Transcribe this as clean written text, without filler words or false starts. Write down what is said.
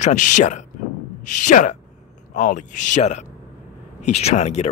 Trying to shut up. Shut up. All of you, shut up. He's trying to get a